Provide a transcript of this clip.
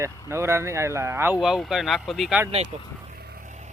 નવરા નહીં, એટલે આવું આવું કરીને આખો દી કાઢ નાખ્યો.